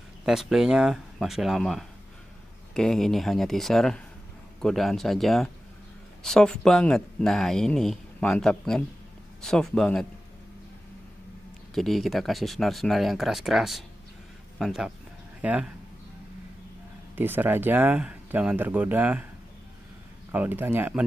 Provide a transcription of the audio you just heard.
Test playnya masih lama. Oke, ini hanya teaser, godaan saja. Soft banget. Nah, ini mantap kan? Soft banget. Jadi kita kasih senar-senar yang keras-keras. Mantap ya. Teaser aja, jangan tergoda. Kalau ditanya.